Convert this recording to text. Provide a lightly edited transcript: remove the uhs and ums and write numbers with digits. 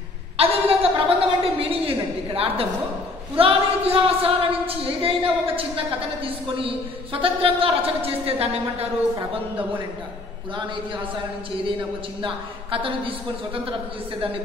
అదేవిధంగా ప్రబంధం అంటే మీనింగ్ ఏంటంటే ఇక్కడ అర్థము, పురాణ ఇతిహాసాల నుంచి ఏదైనా ఒక చిన్న కథను తీసుకొని స్వతంత్రంగా రచన చేస్తే దాన్ని ఏమంటారు? ప్రబంధము అని అంటారు. పురాణ ఇతిహాసాల నుంచి ఏదైనా ఒక చిన్న కథను తీసుకొని స్వతంత్ర రచన చేస్తే దాన్ని